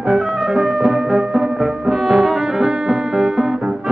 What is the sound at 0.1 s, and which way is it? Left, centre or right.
Music, centre.